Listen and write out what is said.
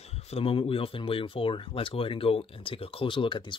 For the moment we have been waiting for, let's go ahead and go and take a closer look at these.